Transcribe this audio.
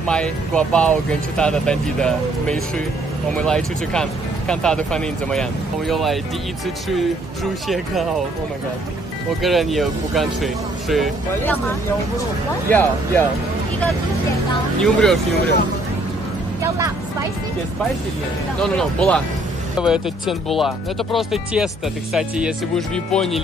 买割包跟其他的当地的美食，我们来吃吃看，看它的反应怎么样。我们又来第一次吃猪血糕，Oh my god！我个人也不敢吃，是。要吗？要要。一个猪血糕。 Не умрешь, не умрешь。要辣，spicy。 Spicy? No, no, no，不辣。Это 天妇罗。Это просто тесто. Ты, кстати, если будешь в Японии.